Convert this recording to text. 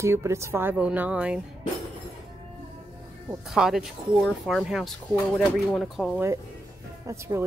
Cute, but it's $5.09. Or cottage core, farmhouse core, whatever you want to call it. That's really